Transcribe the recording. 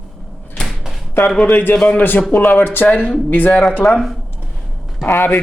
তারপরে এই যে বাংলাদেশে পোলাওয়ের চাল ভিজায় রাখলাম। আর।